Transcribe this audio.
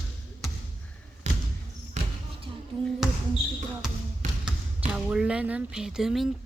자, 농구 공수더라고요. 자, 원래는 배드민턴.